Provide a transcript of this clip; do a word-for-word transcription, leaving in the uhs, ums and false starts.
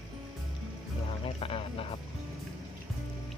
ล้างให้สะอาดนะครับ